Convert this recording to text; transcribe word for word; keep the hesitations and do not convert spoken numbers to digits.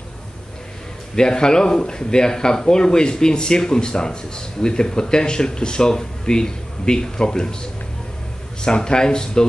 There have, there have always been circumstances with the potential to solve big, big problems. Sometimes those